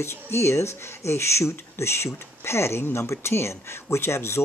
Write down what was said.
Which is a Shoot the Chute padding number 10, which absorbs.